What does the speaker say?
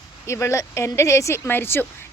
ഇവള് എന്റെ ചേച്ചി മരിച്ചു.